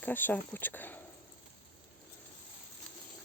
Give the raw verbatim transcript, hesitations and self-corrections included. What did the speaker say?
Така шапочка.